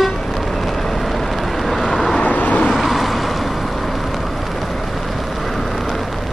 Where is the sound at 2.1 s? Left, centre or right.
Left.